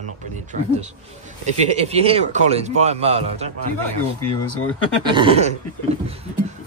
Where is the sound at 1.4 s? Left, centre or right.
Right.